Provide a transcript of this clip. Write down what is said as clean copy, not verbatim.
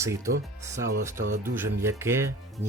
Сито, сало стало дуже м'яке.